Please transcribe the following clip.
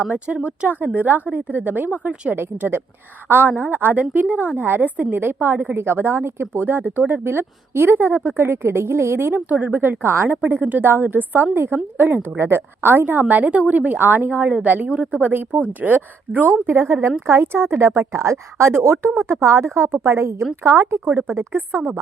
அமைச்சர் முற்றாக நிராகரித்திருந்தமை மகிழ்ச்சி அடைகின்றது. ஆனால் அதன் பின்னரான அரசின் நிலைப்பாடுகளை அவதானிக்கும் போது அது தொடர்பில் இருதரப்புகளுக்கு இடையில் ஏதேனும் தொடர்புகள் காணப்படுகின்றதா என்ற சந்தேகம் எழுந்துள்ளது. ஐநா மனித உரிமை ஆணையாளர் வலியுறுத்துவதை போன்று ரோம் பிரகடனம் கைச்சாத்திடப்பட்டால் அது ஒட்டுமொத்த பாதுகாப்பு படையையும் காட்டிக் கொடுப்பதற்கு சமமாகும்.